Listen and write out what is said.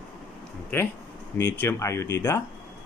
Okey, natrium iodida.